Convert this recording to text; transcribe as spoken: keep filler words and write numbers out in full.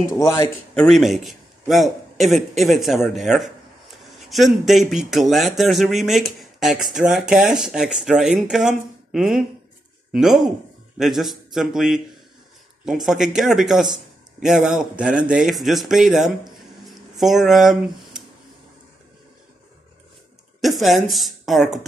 Like a remake? Well, if it if it's ever there. Shouldn't they be glad there's a remake? Extra cash, extra income? Hmm? No. They just simply don't fucking care because, yeah, well, Dan and Dave just pay them for um, the fans are